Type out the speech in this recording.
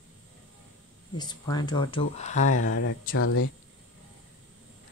It's 0.02 higher actually.